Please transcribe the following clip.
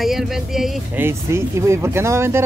Ayer vendí ahí. Ey, sí. ¿Y por qué no va a vender?